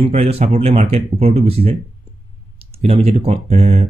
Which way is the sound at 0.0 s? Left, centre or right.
Right.